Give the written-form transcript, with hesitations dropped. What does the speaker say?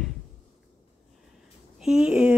He